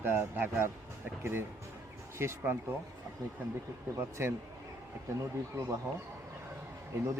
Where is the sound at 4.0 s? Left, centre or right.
Right.